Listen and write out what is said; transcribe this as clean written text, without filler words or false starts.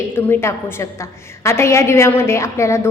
तुम्ही टाकू शकता. आता या दिव्यामध्ये आपल्याला